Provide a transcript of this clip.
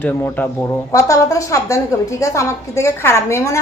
মোটা বড়। কথাবার্তা সাবধানে করবি, ঠিক আছে? আমাকে দেখে খারাপ মেয়ে মনে।